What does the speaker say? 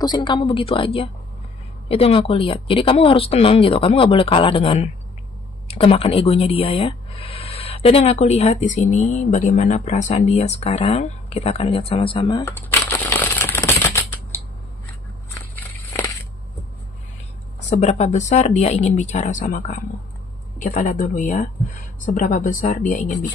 Putusin kamu begitu aja. Itu yang aku lihat. Jadi kamu harus tenang gitu. Kamu nggak boleh kalah dengan kemakan egonya dia ya. Dan yang aku lihat di sini bagaimana perasaan dia sekarang. Kita akan lihat sama-sama. Seberapa besar dia ingin bicara sama kamu. Kita lihat dulu ya. Seberapa besar dia ingin bicara.